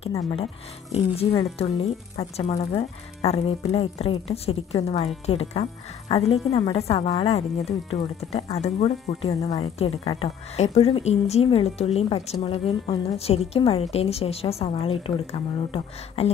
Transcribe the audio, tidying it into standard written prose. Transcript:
നമ്മുടെ ഇഞ്ചി, വെളുത്തുള്ളി, പച്ചമുളക്, കറിവേപ്പില ഇത്രയിട്ട് ശരിക്കും ഒന്ന് വഴറ്റിയെടുക്കാം. അതിലേക്ക് നമ്മുടെ സവാള അരിഞ്ഞതും ഇട്ട് കൊടുത്തിട്ട് അതും കൂടെ കൂട്ടി ഒന്ന് വഴറ്റിയെടുക്കാം കേട്ടോ. എപ്പോഴും ഇഞ്ചിയും വെളുത്തുള്ളിയും പച്ചമുളകും ഒന്ന് ശരിക്കും വഴറ്റിയതിന് ശേഷം സവാള ഇട്ട് കൊടുക്കാമുള്ളൂ കേട്ടോ.